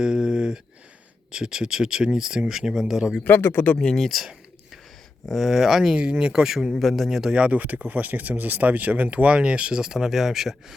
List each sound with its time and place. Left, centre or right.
0.0 s a sound: centre
1.3 s speech: centre
3.2 s speech: left
3.8 s speech: centre
5.3 s speech: centre
5.9 s speech: right
6.4 s speech: centre
7.5 s speech: right; by 10.8 s centre